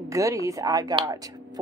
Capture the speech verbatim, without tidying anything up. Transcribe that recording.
Goodies I got.